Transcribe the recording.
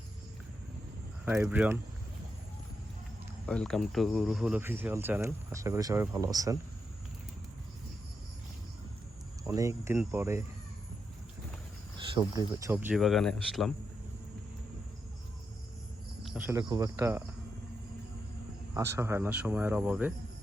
Hi everyone, welcome to Ruhul official channel. আশা করি সবাই ভালো আছেন। অনেক দিন পরে সবজি বাগানে আসলাম। আসলে খুব একটা আসা হয় না সময়ের অভাবে।